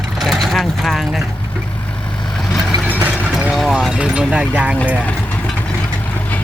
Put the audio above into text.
จากข้างทางนะ โอ้เดินบนรากยางเลยอะ